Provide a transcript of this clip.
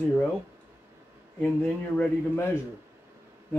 0, and then you're ready to measure.